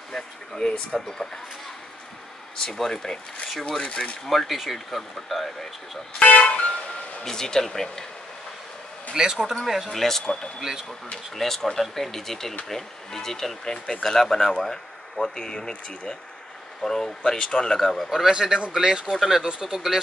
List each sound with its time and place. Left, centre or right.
0.1 s speech: left
2.5 s speech: centre
3.8 s speech: left
4.3 s speech: centre
6.2 s music: left
7.2 s speech: centre
9.1 s speech: centre
9.9 s speech: centre
10.6 s speech: centre
11.3 s speech: centre
18.3 s speech: centre